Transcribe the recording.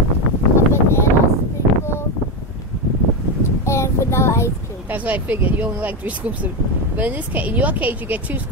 A banana sprinkle and vanilla ice cream. That's what I figured. You only like 3 scoops of. But in this case, in your case, you get 2 scoops.